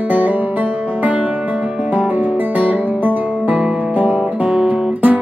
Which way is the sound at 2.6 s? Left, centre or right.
Right.